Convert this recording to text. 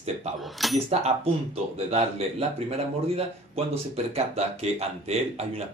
Pavo y está a punto de darle la primera mordida cuando se percata que ante él hay una